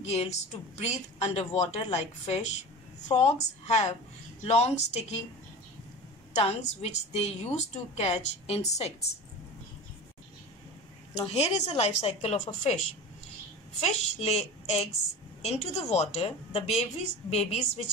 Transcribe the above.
Gills to breathe underwater like fish. Frogs have long sticky tongues which they use to catch insects. Now here is a life cycle of a fish. Fish lay eggs into the water. The babies which